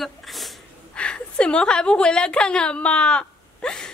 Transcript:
怎么还不回来看看妈？